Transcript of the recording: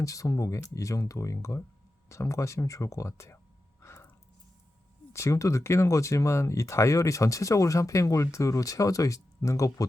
손목에 이 정도인 걸 참고하시면 좋을 것 같아요. 지금 또 느끼는 거지만 이 다이얼이 전체적으로 샴페인 골드로 채워져 있는 것보다.